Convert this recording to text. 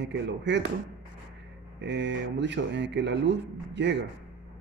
El que el objeto, hemos dicho, en el que la luz llega.